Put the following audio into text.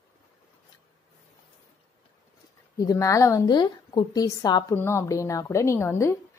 இது மேலே வந்து குட்டீஸ் சாப்பிட்ணும் அப்படின்னா கூட நீங்கள் வந்து